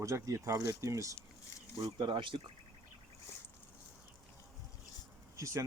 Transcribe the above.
Ocak diye tabir ettiğimiz oyukları açtık. 2 sene.